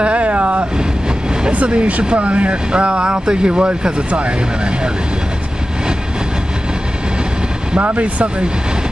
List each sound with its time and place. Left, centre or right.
0.0 s vehicle: right
1.5 s speech: right
7.8 s speech: right